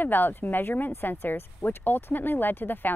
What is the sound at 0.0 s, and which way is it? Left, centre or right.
A woman's voice, left.